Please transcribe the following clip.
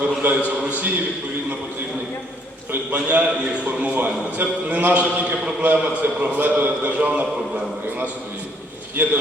Виробляються в Росії, відповідно, потрібні придбання і формування. Це не наша тільки проблема, це державна проблема. І в нас дві. Є.